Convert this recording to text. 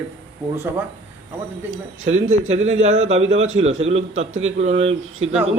পৌরসভা আমাদের দেখবে। সেদিনে যা যা দাবি দাওয়া ছিল সেগুলো তার থেকে কোনো সিদ্ধান্ত।